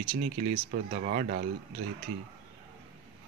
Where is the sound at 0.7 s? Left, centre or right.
Right.